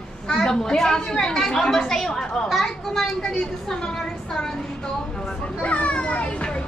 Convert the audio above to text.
Gamot. Anywhere, Oh, basta yung, oh. Kahit kumain ka dito sa mga restaurant dito, huwag kang.